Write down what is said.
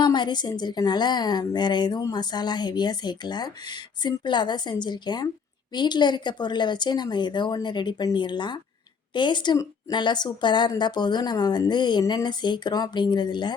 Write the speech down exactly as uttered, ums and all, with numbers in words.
மாதிரி செஞ்சுருக்கனால வேறு எதுவும் மசாலா ஹெவியாக சேர்க்கல, சிம்பிளாக தான் செஞ்சுருக்கேன். வீட்டில் இருக்க பொருளை வச்சு நம்ம ஏதோ ஒன்று ரெடி பண்ணிடலாம். டேஸ்ட்டு நல்லா சூப்பராக இருந்தால் போதும். நம்ம வந்து என்னென்ன சேர்க்குறோம் அப்படிங்கிறதில்ல.